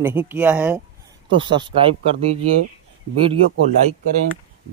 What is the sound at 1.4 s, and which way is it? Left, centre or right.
Speech, centre.